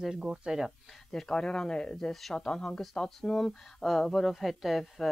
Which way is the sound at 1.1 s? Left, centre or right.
Centre.